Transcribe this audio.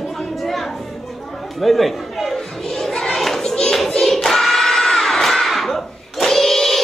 Wait, wait.